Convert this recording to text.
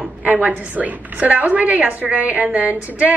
And went to sleep. So that was my day yesterday, and then today